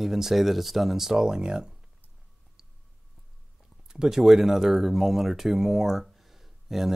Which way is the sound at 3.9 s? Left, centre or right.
Centre.